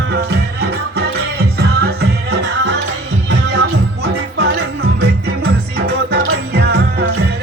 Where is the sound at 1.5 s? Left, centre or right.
Right.